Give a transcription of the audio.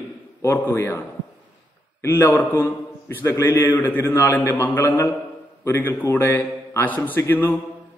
ഓർക്കുകയാണ്. എല്ലാവർക്കും വിശുദ്ധ ക്ലേലിയയുടെ തിരുനാളിന്റെ മംഗളങ്ങൾ ഒരിക്കൽ കൂടെ ആശംസിക്കുന്നു.